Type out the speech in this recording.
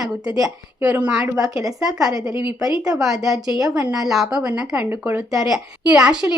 ಆಗುತ್ತದೆ. ಇವರು ಮಾಡುವ ಕೆಲಸ ಕಾರ್ಯದಲ್ಲಿ ವಿಪರೀತವಾದ ಜಯವನ್ನ, ಲಾಭವನ್ನ ಕಂಡುಕೊಳ್ಳುತ್ತಾರೆ. ಈ ರಾಶಿಯಲ್ಲಿ.